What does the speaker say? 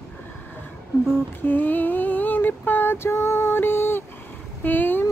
বুকের পাজরে।